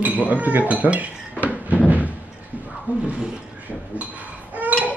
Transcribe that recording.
To go up to get the touch.